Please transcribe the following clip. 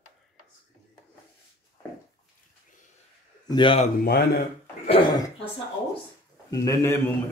Ja, meine. Hast du aus? Nee, nee, Moment.